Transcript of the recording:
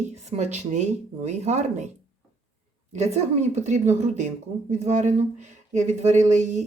Смачний, ну і гарний. Для цього мені потрібно грудинку відварену. Я відварила її.